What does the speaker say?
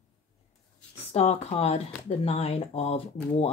Star card, the Nine of Water.